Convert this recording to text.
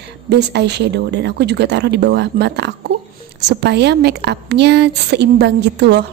base eyeshadow, dan aku juga taruh di bawah mata aku supaya make upnya seimbang gitu loh.